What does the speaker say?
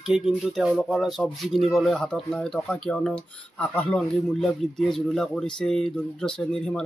কিন্তু তেওঁলোকৰ চব্জি কিনিবলৈ হাতত নাই টকা, কিয়নো আকাশলংঘী মূল্য বৃদ্ধিয়ে জুৰুলা কৰিছে এই দৰিদ্ৰ শ্ৰেণীৰ সীমা।